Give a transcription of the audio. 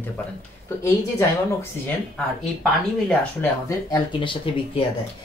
পারেন। তো এই যে জাইমান অক্সিজেন আর এই পানি মিলে আসলে আমাদের অ্যালকিনের সাথে বিক্রিয়া দেয়।